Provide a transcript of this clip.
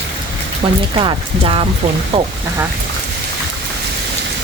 บรรยากาศยามฝนตกนะคะ